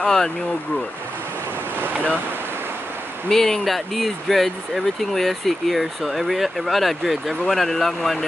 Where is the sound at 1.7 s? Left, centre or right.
Right.